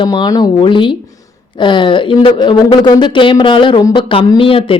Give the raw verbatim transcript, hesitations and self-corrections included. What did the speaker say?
ஒளி. இந்த உங்களுக்கு வந்து கேமராவில் ரொம்ப கம்மியாக தெரியும்.